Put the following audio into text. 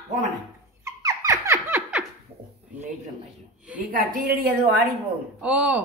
പോകണേ. ഈ കട്ടിയിലടി അത് വാടിപ്പോകും. ഓ.